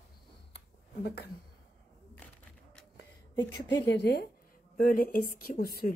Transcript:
Bakın. Ve küpeleri böyle eski usul.